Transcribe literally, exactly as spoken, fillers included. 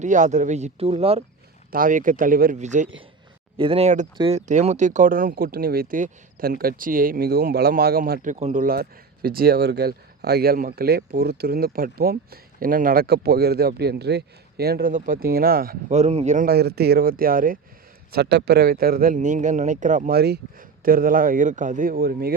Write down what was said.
ஆதரவை இட்டுள்ளார் தவெக தலைவர் விஜய். இதனையடுத்து தேமுதிகவுடனும் கூட்டணி வைத்து தன் கட்சியை மிகவும் பலமாக மாற்றிக்கொண்டுள்ளார் விஜய் அவர்கள். ஆகையால் மக்களே, பொறுத்திருந்து பார்ப்போம் என்ன நடக்கப் போகிறது அப்படி என்று. ஏன்று வந்து பார்த்தீங்கன்னா, வரும் இரண்டாயிரத்தி இருபத்தி ஆறு சட்டப்பேரவை தேர்தல் நீங்கள் நினைக்கிற மாதிரி தேர்தலாக இருக்காது. ஒரு மிக.